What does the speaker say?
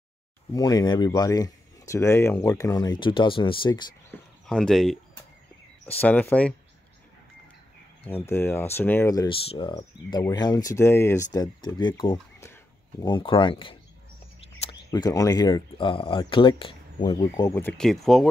Good morning, everybody. Today I'm working on a 2006 Hyundai Santa Fe, and the scenario that we're having today is that the vehicle won't crank. We can only hear a click when we go with the key forward.